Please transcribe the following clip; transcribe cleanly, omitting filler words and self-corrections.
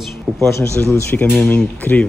O Porsche nestas luzes fica mesmo incrível.